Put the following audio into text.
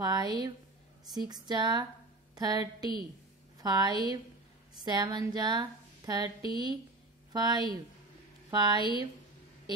5 6 जा 30, 5 7 जा 35, 5।